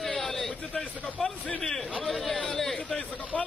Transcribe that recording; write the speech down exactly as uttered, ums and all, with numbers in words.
ఉచిత ఇసుక పాలసీని, ఉచిత ఇసుక.